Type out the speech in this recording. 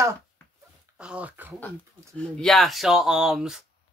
Oh, I can't remember the name. Yeah, short arms.